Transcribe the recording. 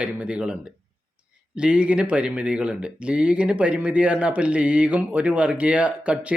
പരിമിതികളുണ്ട്, ലീഗിന് പരിമിതികളുണ്ട്. ലീഗിന് പരിമിതി പറഞ്ഞാൽ അപ്പം ലീഗും ഒരു വർഗീയ കക്ഷി.